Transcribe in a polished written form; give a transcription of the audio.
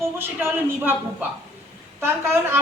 করবো সেটা হলো নিভা বুপা। তার কারণ।